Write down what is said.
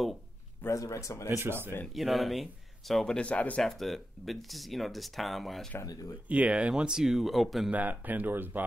resurrect some of that stuff, and you know what I mean? So, but it's, I just have to, but just, you know, just time wise trying to do it. Yeah, and once you open that Pandora's box,